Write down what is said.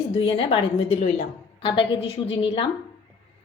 ধুইয়েনে বাড়ির মধ্যে লইলাম। আধা কেজি সুজি নিলাম।